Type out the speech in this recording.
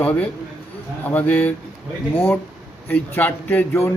হবে। আমাদের মোট এই চারটে জোন।